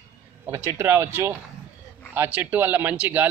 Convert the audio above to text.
ఒక చెట్టు రావచ్చు. ఆ చెట్టు వల్ల మంచి గాలి.